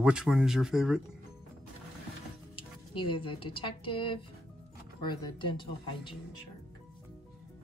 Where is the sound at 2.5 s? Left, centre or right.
Centre.